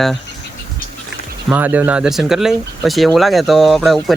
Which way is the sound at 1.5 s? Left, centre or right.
Centre.